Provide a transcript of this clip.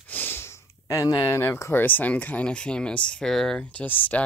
And then, of course, I'm kind of famous for just